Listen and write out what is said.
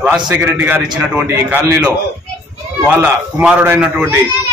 రాజశేఖర రెడ్డి గారు ఇచ్చినటువంటి ఈ కాలనీలో వాళ్ళ కుమారుడైనటువంటి